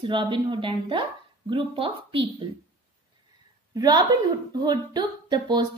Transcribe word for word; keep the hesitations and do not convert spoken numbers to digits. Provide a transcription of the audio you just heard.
Robin Hood and the group of people. Robin Hood took the post.